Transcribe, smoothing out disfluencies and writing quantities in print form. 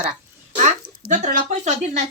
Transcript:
हा, जत्राला पैसा दिला नाही.